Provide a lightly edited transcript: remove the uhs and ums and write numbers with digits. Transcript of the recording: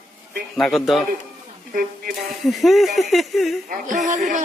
না কর দাও।